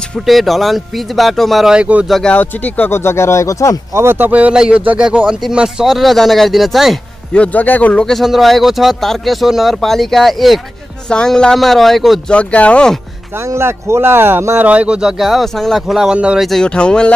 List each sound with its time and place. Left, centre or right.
0.3 s speech: centre
1.7 s speech: centre
2.0 s speech: centre
2.3 s a man's voice: left
2.9 s speech: left
3.9 s speech: right; by 7.0 s centre
7.3 s a man's voice: centre
8.0 s speech: centre
12.3 s speech: centre
13.5 s speech: right
14.7 s speech: centre
16.3 s speech: centre